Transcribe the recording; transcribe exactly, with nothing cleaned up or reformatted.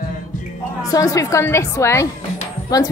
So once we've gone this way, once